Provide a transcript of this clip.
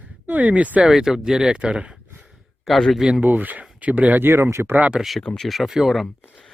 Ну і місцевий тут директор. Кажуть, він був чи бригадіром, чи прапорщиком, чи шофером.